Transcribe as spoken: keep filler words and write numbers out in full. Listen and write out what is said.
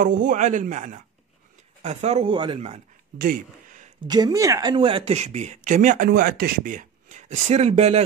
على المعنى، آثاره على المعنى. جيد. جميع أنواع التشبيه، جميع أنواع التشبيه، السر البلاغي.